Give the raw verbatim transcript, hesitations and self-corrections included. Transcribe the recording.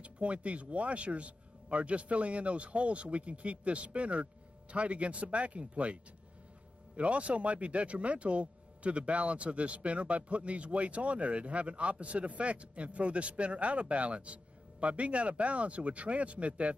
Point, these washers are just filling in those holes so we can keep this spinner tight against the backing plate. It also might be detrimental to the balance of this spinner by putting these weights on there. It'd have an opposite effect and throw the spinner out of balance. By being out of balance, it would transmit that.